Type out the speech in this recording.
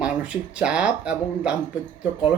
মানসিক চাপ এবং দাম্পত্য কলহ।